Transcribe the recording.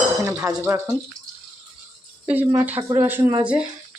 এখানে ভাজবো এখন। এই যে মা ঠাকুরের বাসন মাজে।